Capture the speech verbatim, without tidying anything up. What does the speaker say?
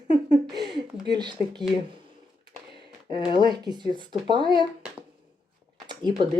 Більш такі е, легкість відступає. І подивимося.